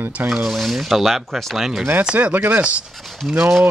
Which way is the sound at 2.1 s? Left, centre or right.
Right.